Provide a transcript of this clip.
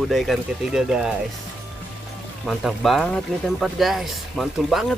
Udah ikan ketiga guys. Mantap banget nih tempat guys. Mantul banget.